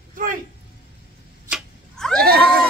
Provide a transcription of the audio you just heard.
3.